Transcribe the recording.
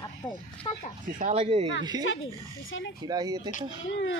Sisa lagi. Sisa lagi. Sisa lagi. Hilahi ete.